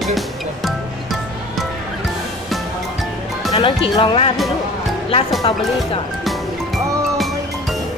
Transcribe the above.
อ่ะน้องขิงลองราดให้ลูกราดสตรอเบอรี่ก่อน โอ้ย